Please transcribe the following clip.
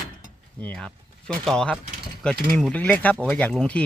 นี่ครับ ช่วงต่อครับ ก็จะมีหมุดเล็กๆครับเอาไว้อยากลงที่